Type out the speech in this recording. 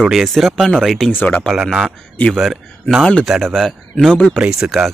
இவருடைய சிறப்பான ரைட்டிங்ஸோட பலனா இவர் 4 தடவை நோபல் பிரைஸுக்காக.